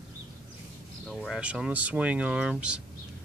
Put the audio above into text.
No rash on the swing arms.